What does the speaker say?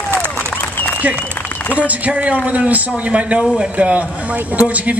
Okay, we're going to carry on with a little song you might know, and we're going to give